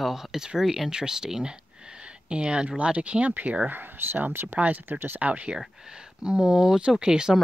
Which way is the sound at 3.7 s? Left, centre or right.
Right.